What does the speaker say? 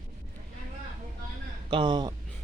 ก็